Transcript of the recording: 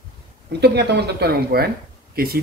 Untuk pengetahuan tuan-tuan dan puan, KCD.